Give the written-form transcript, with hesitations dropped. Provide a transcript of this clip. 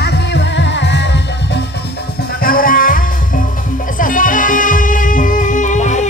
Mangga urang sasarengan.